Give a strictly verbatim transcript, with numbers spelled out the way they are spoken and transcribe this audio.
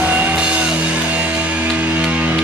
(no speech)